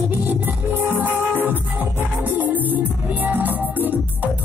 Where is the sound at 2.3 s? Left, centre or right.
Right.